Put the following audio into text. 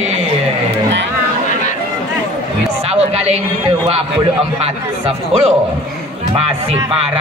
Sawung Galing 24-10 masih marah.